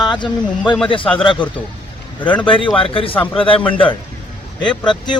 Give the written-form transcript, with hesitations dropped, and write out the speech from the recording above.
आज आम्ही मुंबईमध्ये साजरा करतो. रणभैरी वारकरी संप्रदाय मंडळ हे प्रति